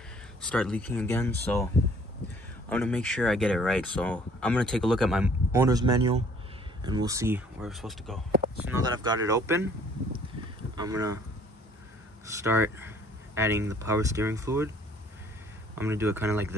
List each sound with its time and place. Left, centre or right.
0.4 s speech: centre
2.7 s speech: centre
10.8 s speech: centre
12.4 s speech: centre
15.7 s speech: centre